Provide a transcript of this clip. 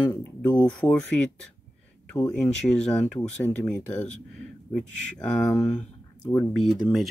Do 4 feet 2 inches and 2 centimeters, which would be the measure.